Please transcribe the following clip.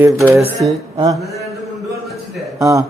Paste. ആ.